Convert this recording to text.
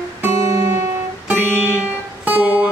2 3 4.